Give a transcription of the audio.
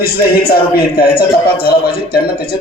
सुद्धा हेच आरोपी आहेत का, याचा तपास झाला पाहिजे. त्यांना त्याच्यात.